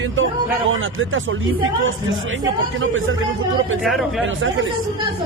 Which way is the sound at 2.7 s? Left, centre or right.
Right.